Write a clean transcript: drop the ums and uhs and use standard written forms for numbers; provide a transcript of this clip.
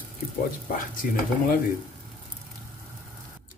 Que pode partir, né? Vamos lá ver.